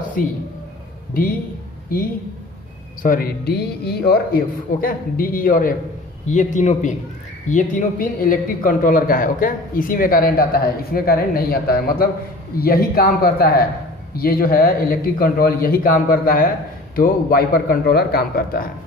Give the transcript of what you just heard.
C, D E, sorry D E और F, okay, D E और F, ये तीनों pin electric controller का है। ओके, इसी में करंट आता है, इसमें करंट नहीं आता है, मतलब यही काम करता है, ये जो है इलेक्ट्रिक कंट्रोल यही काम करता है, तो वाइपर कंट्रोलर काम करता है।